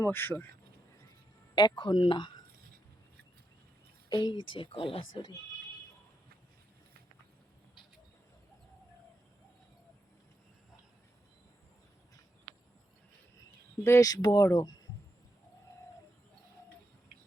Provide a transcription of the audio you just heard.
বছর, এখন না। এই যে কলাছড়ি। বেশ বড়।